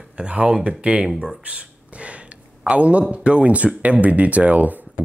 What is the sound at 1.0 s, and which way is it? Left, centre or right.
Speech, centre.